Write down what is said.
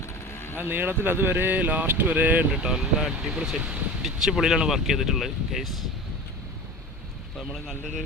ആ നീളത്തിൽ അതുവരെ ലാസ്റ്റ് വരെ ഉണ്ട് കേട്ടോ. നല്ല അടിപൊളി സെറ്റിച്ച് പൊളിയിലാണ് വർക്ക് ചെയ്തിട്ടുള്ളത് ഗൈസ്. അപ്പോൾ നമ്മൾ നല്ലൊരു.